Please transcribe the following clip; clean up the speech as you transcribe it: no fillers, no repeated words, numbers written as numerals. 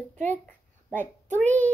Trick by 3.